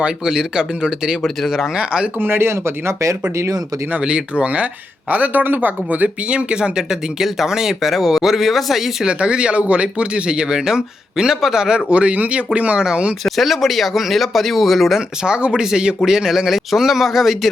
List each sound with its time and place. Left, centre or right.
0.0 s speech: centre
2.2 s speech: right
4.0 s speech: right
4.4 s speech: right
6.3 s speech: right
7.2 s speech: centre
9.0 s speech: right; by 11.6 s centre
11.6 s speech: right
13.2 s speech: centre
15.2 s speech: right; by 17.5 s centre